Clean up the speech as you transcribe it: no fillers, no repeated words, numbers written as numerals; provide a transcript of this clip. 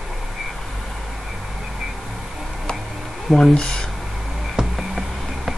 Once.